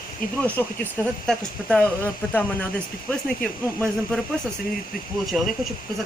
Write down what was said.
І друге, що хотів сказати, також питав мене один з підписників, ну, ми з ним переписувався, він відповідь отримав, але я хочу показати.